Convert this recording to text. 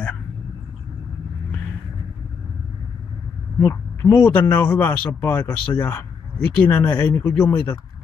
Mut muuten ne on hyvässä paikassa ja ikinä ne ei niinku jumita.